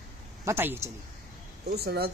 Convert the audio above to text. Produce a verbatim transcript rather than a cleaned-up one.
बताइए। चलिए। तो सनातन।